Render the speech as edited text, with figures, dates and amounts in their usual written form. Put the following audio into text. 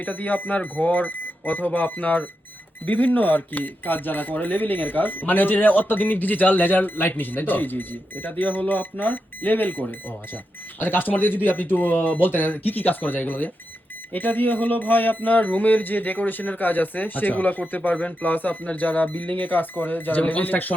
এটা দিয়ে আপনার ঘর অথবা আপনার বিভিন্ন আর কি কাজ যারা করে, লেভেলিং এর কাজ। মানে হচ্ছে এটা অত্যাধুনিক digital laser light machine, তাই তো? জি, এটা দিয়ে হলো আপনার লেভেল করে। ও আচ্ছা, কাস্টমারদের যদি আপনি একটু বলতেন কি কি কাজ করা যায় এগুলো দিয়ে? এটা দিয়ে হলো ভাই আপনার রুমের যে ডেকোরেশনের কাজ আছে সেগুলো করতে পারবেন, প্লাস আপনার যারা বিল্ডিং এ কাজ করে, যারা যেমন কনস্ট্রাকশন।